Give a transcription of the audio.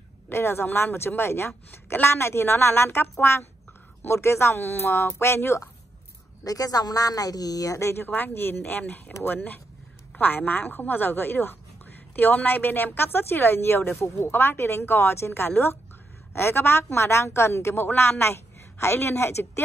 Đây là dòng lan 1.7 nhá. Cái lan này thì nó là lan cáp quang, một cái dòng que nhựa. Đấy, cái dòng lan này thì đây như các bác nhìn em này, em uốn này, thoải mái cũng không bao giờ gãy được. Thì hôm nay bên em cắt rất chi là nhiều để phục vụ các bác đi đánh cò trên cả nước. Đấy, các bác mà đang cần cái mẫu lan này hãy liên hệ trực tiếp.